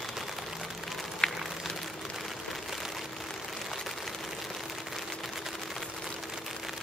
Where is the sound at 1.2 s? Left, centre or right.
Centre.